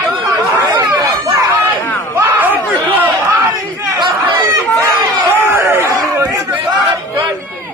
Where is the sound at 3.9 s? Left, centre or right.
Right.